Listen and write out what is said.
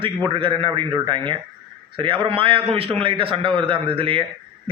தூக்கி போட்டிருக்காரு என்ன அப்படின்னு சொல்லிட்டாங்க. சரி, அப்புறம் மாயாவுக்கும் விஷ்ணுக்கும் லைட்டாக சண்டை வருது அந்த இதுலேயே.